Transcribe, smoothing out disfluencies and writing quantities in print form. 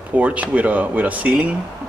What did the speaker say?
Porch with a ceiling.